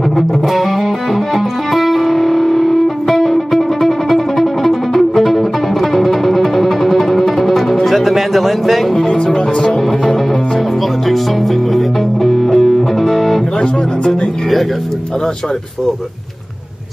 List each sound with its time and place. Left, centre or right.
0.5 s music: centre
9.1 s music: centre
13.6 s speech: centre